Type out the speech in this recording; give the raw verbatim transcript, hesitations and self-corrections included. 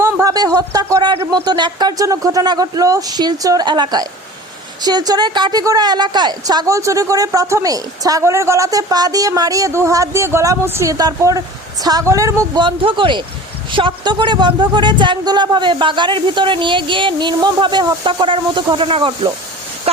নির্মমভাবে হত্যা করার মতো ন্যাক্কারজনক ঘটনা ঘটল শিলচর এলাকায়। শিলচরের কাটিগড়া এলাকায় ছাগল চুরি করে প্রথমে ছাগলের গলাতে পা দিয়ে মারিয়ে, দু হাত দিয়ে গলা মুচড়িয়ে, তারপর ছাগলের মুখ বন্ধ করে, শক্ত করে বন্ধ করে চ্যাংদোলাভাবে বাগানের ভিতরে নিয়ে গিয়ে নির্মমভাবে হত্যা করার মতো ঘটনা ঘটল।